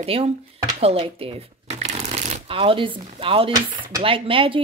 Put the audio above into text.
Them collective. All this black magic.